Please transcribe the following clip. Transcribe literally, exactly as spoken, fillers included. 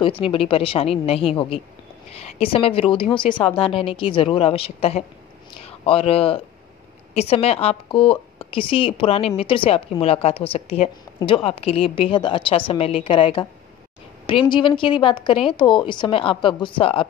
तो इतनी बड़ी परेशानी नहीं होगी। इस समय विरोधियों से सावधान रहने की ज़रूर आवश्यकता है और इस समय आपको किसी पुराने मित्र से आपकी मुलाकात हो सकती है जो आपके लिए बेहद अच्छा समय लेकर आएगा। प्रेम जीवन की यदि बात करें तो इस समय आपका गुस्सा आप।